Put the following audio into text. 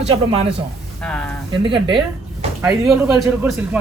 చెప్పడం మానేసాం, ఎందుకంటే 5,000 రూపాయల చీర కూడా సిల్క్.